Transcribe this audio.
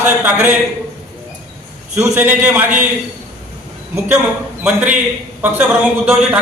ठाकरे, शिवसेनेचे माजी मुख्यमंत्री, पक्षप्रमुख उद्धवजी ठाकरे.